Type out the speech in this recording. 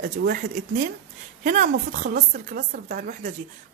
ادي 1 2. هنا المفروض خلصت ال cluster بتاع الوحدة دي.